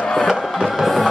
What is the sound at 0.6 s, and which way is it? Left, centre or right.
Music, centre.